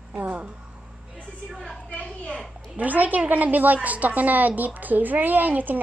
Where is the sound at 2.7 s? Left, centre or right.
Right.